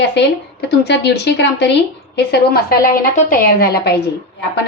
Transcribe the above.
असेल तर तुमचा 150 ग्राम तरी हे सर्व मसाला आहे ना तो तयार झाला पाहिजे. आपण.